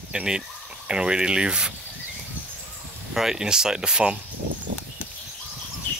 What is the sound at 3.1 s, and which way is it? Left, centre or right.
Speech, centre.